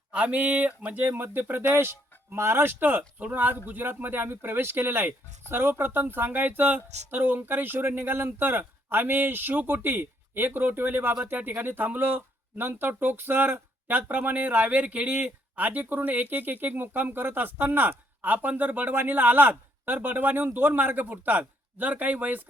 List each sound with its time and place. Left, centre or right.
0.1 s speech: centre
1.7 s speech: right